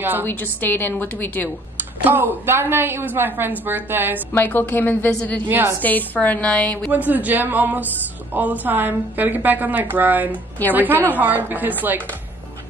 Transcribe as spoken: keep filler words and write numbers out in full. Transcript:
Yeah. So we just stayed in. What did we do? Oh, that night it was my friend's birthday. Michael came and visited. He Yes. stayed for a night. We went to the gym almost all the time. Gotta get back on that grind. it's like kind Yeah, we're getting of hard because like